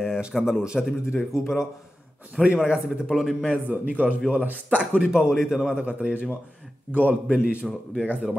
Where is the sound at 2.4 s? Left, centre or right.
Right.